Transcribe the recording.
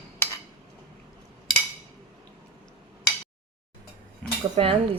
ఒక ప్యాన్.